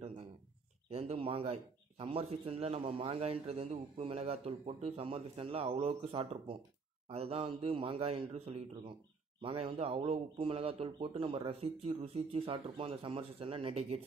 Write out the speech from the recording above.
இருந்தாங்க. இது வந்து மாங்காய். சம்மர் சீசனில் நம்ம மாங்காயின்றது வந்து உப்பு மிளகாத்தூள் போட்டு சம்மர் சீசனில் அவ்வளோக்கு சாப்பிட்ருப்போம். அதுதான் வந்து மாங்காய் என்று சொல்லிக்கிட்டு இருக்கோம். மாங்காய் வந்து அவ்வளோ உப்பு மிளகாத்தூள் போட்டு நம்ம ரசித்து ருசித்து சாப்பிட்ருப்போம் அந்த சம்மர் சீசனில். நெட்டி கிட்ஸ்.